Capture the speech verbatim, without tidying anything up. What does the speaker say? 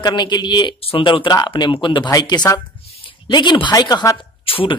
करने के लिए सुंदर उतरा अपने मुकुंद भाई के साथ, लेकिन भाई का हाथ छूट।